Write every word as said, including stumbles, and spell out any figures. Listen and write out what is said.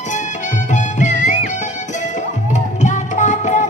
दातात.